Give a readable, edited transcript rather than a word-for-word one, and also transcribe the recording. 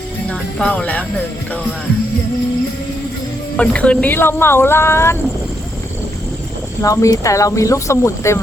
นอนเฝ้าแล้วหนึ่งตัว คนคืนนี้เราเหมาลาน เรามีลูกสมุนเต็ม